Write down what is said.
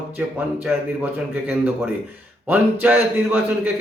হচ্ছে পঞ্চায়েত নির্বাচনকে কেন্দ্র করে। পঞ্চায়েত নির্বাচনকে।